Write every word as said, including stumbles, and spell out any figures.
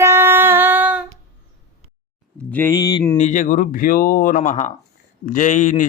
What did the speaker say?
జై నిజ గురుభ్యో నమః. జై నిజ.